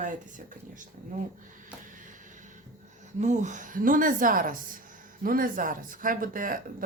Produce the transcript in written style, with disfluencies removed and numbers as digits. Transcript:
Звісно. Ну не зараз. Ну не зараз. Хай буде.